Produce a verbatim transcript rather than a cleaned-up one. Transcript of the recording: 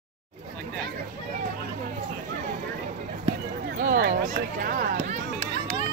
Like that. Oh, good job.